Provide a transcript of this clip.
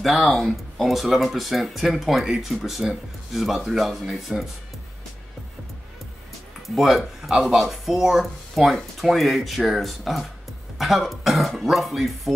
Down almost 11%, 10.82%, which is about $3.08. But I have about 4.28 shares. I have roughly